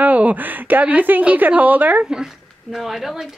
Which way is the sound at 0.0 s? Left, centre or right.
Right.